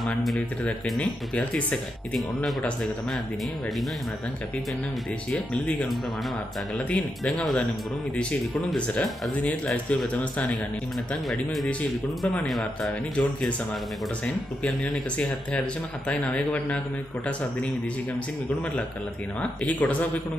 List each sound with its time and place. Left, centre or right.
0.0 s speech: centre
1.3 s speech: centre
5.3 s speech: centre
6.9 s speech: centre
11.2 s speech: centre
13.1 s speech: centre
15.1 s speech: centre
19.6 s speech: centre